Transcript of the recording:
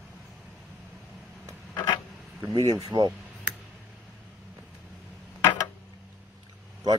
The medium smoke.